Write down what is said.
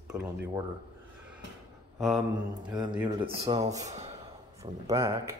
Put it on the order. And then the unit itself from the back.